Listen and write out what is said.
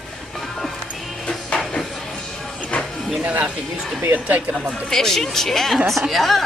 You know how she used to be at taking them up the Fish and chips, yeah.